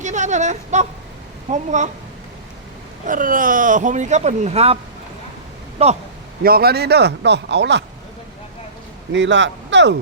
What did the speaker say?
กินได้นะ ดอก หอมก็ หอมนี่ก็เปิ้นหาบ ดอก หยอกแล้วนี่เด้อ ดอก เอาละ นี่ละเด้อ